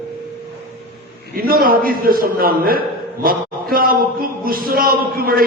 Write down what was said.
இன்னொரு ஹதீஸ்ல சொன்னாங்க, மக்காவுக்கும் புஸ்ராவுக்கும் இடையில.